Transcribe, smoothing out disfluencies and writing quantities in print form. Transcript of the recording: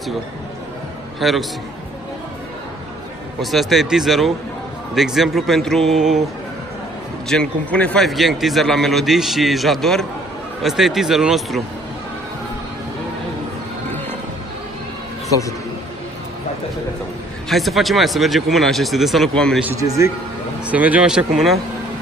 Hai, Roxy. O să asta e teaserul, de exemplu, pentru gen cum pune Five Gang teaser la Melodii și Jador, ăsta e teaserul nostru. Salut. Hai să facem aia, să mergem cu mâna așa, să dă salut cu oamenii, știi ce zic? Să mergem așa cu mâna.